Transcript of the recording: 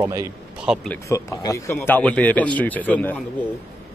From a public footpath, that would be a bit stupid, wouldn't it? Behind the wall.